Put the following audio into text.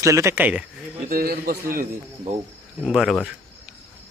बसलेले होते काय ते? इथे बसलेली होती भाऊ. बरं बरं.